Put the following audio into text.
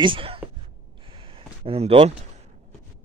And I'm done.